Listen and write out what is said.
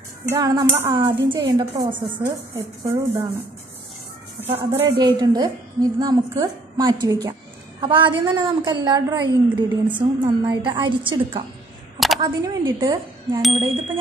ഇതാണ് നമ്മൾ ആദ്യം ചെയ്യേണ്ട പ്രോസസ്സ്, എപ്പോഴും ഇതാണ്. അപ്പോൾ അത് റെഡി ആയിട്ടുണ്ട്. ഇനി ഇത് നമുക്ക് മാറ്റി വയ്ക്കാം. അപ്പോൾ ആദ്യം തന്നെ നമുക്ക് എല്ലാ ഡ്രൈ ഇൻഗ്രീഡിയൻസും നന്നായിട്ട് അരിച്ചെടുക്കാം. അപ്പോൾ അതിന് വേണ്ടിയിട്ട് ഞാനിവിടെ ഇതിപ്പോൾ